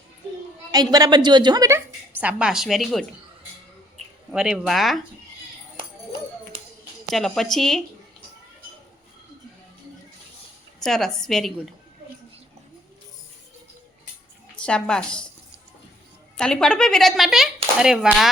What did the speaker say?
અહીં બરાબર જોજો હો બેટા. શાબાશ, વેરી ગુડ. અરે વાહ. ચલો પછી. સરસ, વેરી ગુડ, શાબાશ. તાલી પાડો ભાઈ વિરાજ માટે. અરે વાહ.